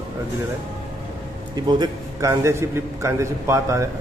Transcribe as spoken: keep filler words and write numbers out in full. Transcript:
दिलेला आहे. ही बहुतेक कांद्याची आपली कांद्याची पात आहे.